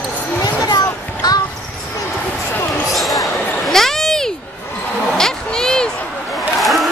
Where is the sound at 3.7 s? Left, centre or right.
Centre.